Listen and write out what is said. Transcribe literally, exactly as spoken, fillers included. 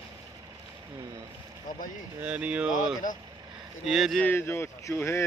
बाबा जी। यानी ये जी जो चूहे।